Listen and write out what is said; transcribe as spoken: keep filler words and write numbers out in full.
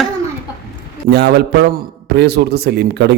ഞാവൽപ്പഴം പ്രിയ സുഹൃത്ത് സലീം കട.